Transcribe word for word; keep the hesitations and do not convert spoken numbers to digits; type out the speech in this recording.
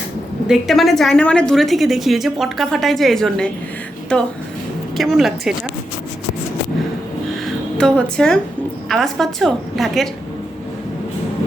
দেখতে মানে যায় না, মানে দূরে থেকে দেখি, এই যে পটকা ফাটায় যে, এই জন্যে। তো কেমন লাগছে এটা? তো হচ্ছে আওয়াজ পাচ্ছ ঢাকের?